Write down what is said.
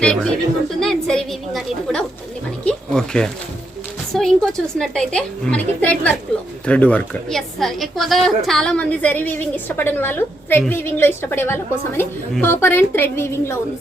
Thread weaving ఉంటుంది and zari weaving అనేది కూడా ఉంటుంది మనకి. సో ఇంకో చూసినట్టయితే మనకి థ్రెడ్ వర్క్ లో. Thread work. Yes sir, ఎక్కువగా చాలా మంది జరీ వీవింగ్ ఇష్టపడని వాళ్ళు థ్రెడ్ వీవింగ్ లో ఇష్టపడే వాళ్ళ కోసమని copper and thread weaving లో ఉంది.